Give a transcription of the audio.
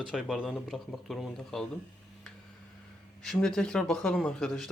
Çay bardağını bırakmak durumunda kaldım. Şimdi tekrar bakalım arkadaşlar.